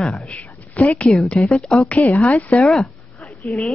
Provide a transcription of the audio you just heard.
Thank you, David. Okay, hi, Sarah. Hi, Jeannie.